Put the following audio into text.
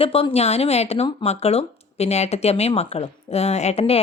ഇതിപ്പം ഞാനും ഏട്ടനും മക്കളും പിന്നെ ഏട്ടത്തിയമ്മയും മക്കളും. ഏട്ടന്റെ.